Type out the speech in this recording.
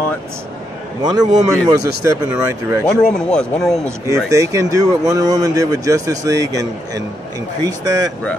Wonder Woman was a step in the right direction. Wonder Woman was great. If they can do what Wonder Woman did with Justice League and increase that,